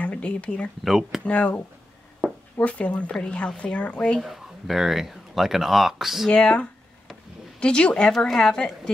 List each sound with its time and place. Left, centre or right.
0.0 s speech: left
0.8 s speech: centre
1.2 s speech: left
2.6 s a woman's voice: left
4.2 s speech: centre
6.3 s a woman's voice: centre